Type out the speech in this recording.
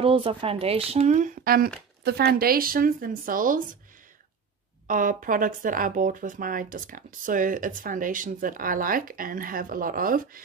Bottles of foundation. The foundations themselves are products that I bought with my discount. So it's foundations that I like and have a lot of.